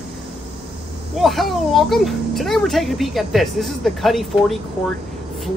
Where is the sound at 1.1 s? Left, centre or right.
Centre.